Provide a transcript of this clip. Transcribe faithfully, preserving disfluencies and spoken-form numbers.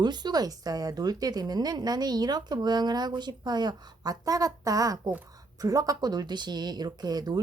놀 수가 있어요. 놀 때 되면은 나는 이렇게 모양을 하고 싶어요. 왔다 갔다 꼭 블럭 갖고 놀듯이 이렇게 놀.